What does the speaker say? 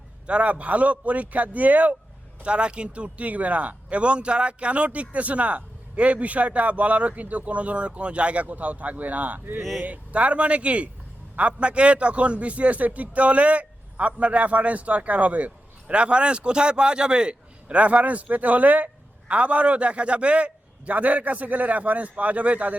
তারা ভালো পরীক্ষা দিয়েও তারা কিন্তু টিকবে না, এবং তারা কেন টিকতেছে না এই বিষয়টা বলারও কিন্তু কোনো ধরনের কোনো জায়গা কোথাও থাকবে না। তার মানে কি, আপনাকে তখন বিসিএসে টিকতে হলে আপনার রেফারেন্স দরকার হবে। রেফারেন্স কোথায় পাওয়া যাবে? রেফারেন্স পেতে হলে আবারও দেখা যাবে যাদের কাছে গেলে রেফারেন্স পাওয়া যাবে তাদের।